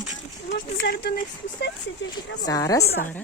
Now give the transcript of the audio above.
Можна зараз до них спуститися, тільки треба. Зараз, зараз.